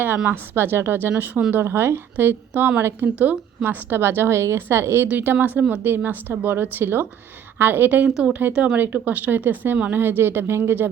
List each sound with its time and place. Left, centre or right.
0.3 s a woman's voice: right
5.1 s a woman's voice: right